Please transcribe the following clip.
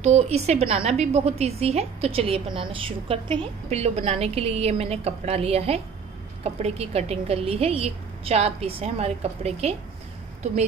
तो इसे बनाना भी बहुत इजी है, तो चलिए बनाना शुरू करते हैं। पिल्लो बनाने के लिए ये मैंने कपड़ा लिया है, कपड़े की कटिंग कर ली है। ये 4 पीस है हमारे कपड़े के। तो